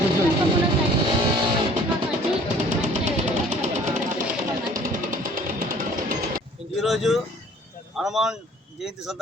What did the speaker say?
తప్పకుండా సైకిల్. ఈరోజు హనుమాన్ జయంతి.